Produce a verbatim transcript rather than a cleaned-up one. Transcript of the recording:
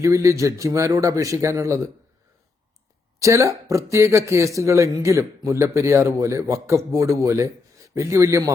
വലിയ ജഡ്ജിമാരോട് അപേക്ഷിക്കാനുള്ളത്. ചില പ്രത്യേക കേസുകളെങ്കിലും മുല്ലപ്പെരിയാർ പോലെ, വഖഫ് ബോർഡ് പോലെ വലിയ വലിയ.